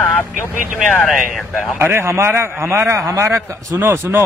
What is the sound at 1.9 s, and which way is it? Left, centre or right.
A man's voice, right.